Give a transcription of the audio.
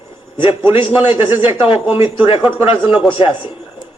যে পুলিশ মনে হইতেছে যে একটা অপমৃত্যু রেকর্ড করার জন্য বসে আছে।